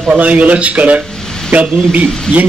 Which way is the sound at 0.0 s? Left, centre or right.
Right.